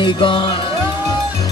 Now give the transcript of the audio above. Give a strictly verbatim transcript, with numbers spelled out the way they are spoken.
Con.